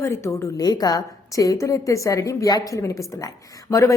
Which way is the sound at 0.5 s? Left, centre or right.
Left.